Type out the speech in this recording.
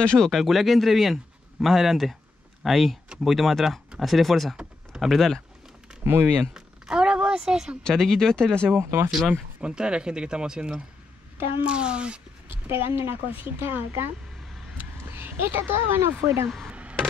Te ayudo, calcula que entre bien. Más adelante. Ahí, un poquito más atrás. Hacele fuerza. Apretala. Muy bien. Ahora vos haces eso. Ya te quito esta y la haces vos. Tomás, filmame. Contá a la gente que estamos haciendo. Estamos pegando una cosita acá. Esto todo van afuera.